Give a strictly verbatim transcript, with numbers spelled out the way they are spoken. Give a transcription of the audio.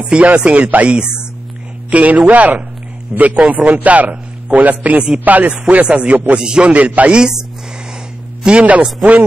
Confianza en el país, que en lugar de confrontar con las principales fuerzas de oposición del país, tienda los puentes.